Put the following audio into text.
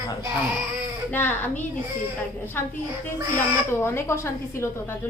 স্বামী? না, আমি দিছি। তাকে। শান্তিতে ছিলাম না তো, অনেক অশান্তি ছিল তো, তার জন্য।